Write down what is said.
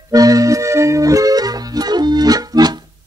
(no speech)